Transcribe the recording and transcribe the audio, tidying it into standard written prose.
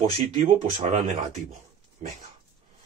Positivo, pues ahora negativo. Venga.